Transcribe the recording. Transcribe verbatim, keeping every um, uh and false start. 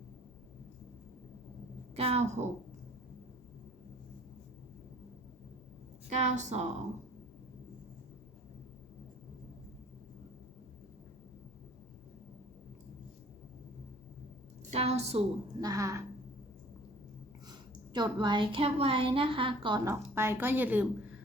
เก้าหก เก้าสอง เก้าศูนย์นะคะ จดไว้แคปไว้นะคะ ก่อนออกไปก็อย่าลืม